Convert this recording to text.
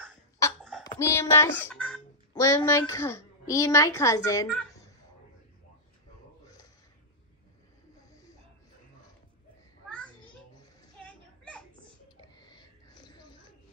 Me and my cousin.